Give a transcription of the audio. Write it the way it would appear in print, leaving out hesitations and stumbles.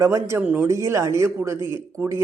பிரபஞ்சம் நொடியில் அழியக்கூடிய.